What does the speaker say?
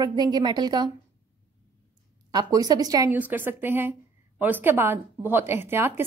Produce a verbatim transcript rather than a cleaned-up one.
रख देंगे मेटल का, आप कोई सा भी स्टैंड यूज कर सकते हैं। और उसके बाद बहुत एहतियात के।